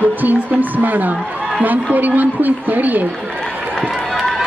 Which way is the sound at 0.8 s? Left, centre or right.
Right.